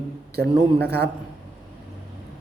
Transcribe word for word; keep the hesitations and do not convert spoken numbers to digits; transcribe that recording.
จะนุ่มนะครับ